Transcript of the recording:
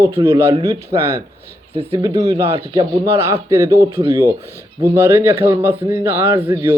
Oturuyorlar lütfen. Sesimi duyun artık ya, bunlar Akdere'de oturuyor. Bunların yakalanmasını arz ediyorum.